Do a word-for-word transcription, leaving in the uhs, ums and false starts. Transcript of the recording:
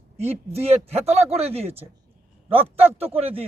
ইট দিয়ে থেতলা করে দিয়েছে, রক্তাক্ত করে দিয়েছে।